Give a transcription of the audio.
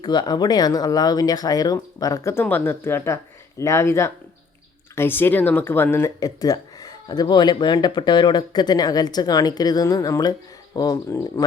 അവിടെയാണ് അള്ളാഹുവിന്റെ ഹൈറും ബറക്കത്തും വന്നെത്തുക കേട്ടോ. എല്ലാവിധ ഐശ്വര്യവും നമുക്ക് വന്ന് എത്തുക. അതുപോലെ വേണ്ടപ്പെട്ടവരോടൊക്കെ തന്നെ അകൽച്ച കാണിക്കരുതെന്ന് നമ്മൾ.